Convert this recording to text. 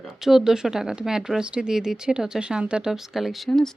1400 টাকা। তুমি অ্যাড্রেসটি দিয়ে দিচ্ছি, এটা হচ্ছে শান্তা টপস কালেকশন।